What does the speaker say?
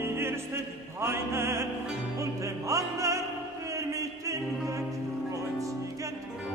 Erste die Beine und dem anderen, der mit ihm gekreuzigt.